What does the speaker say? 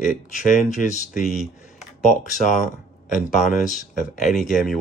It changes the box art and banners of any game you